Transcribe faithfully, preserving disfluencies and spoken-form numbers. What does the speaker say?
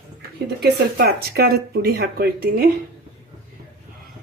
ಇದಕ್ಕೆ ಸ್ವಲ್ಪ ಅಚ್ಕಾರದ ಪುಡಿ ಹಾಕ್ಕೊಳ್ತೀನಿ.